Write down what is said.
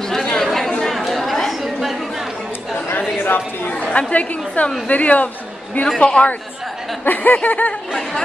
Handing it off to you. I'm taking some video of beautiful art.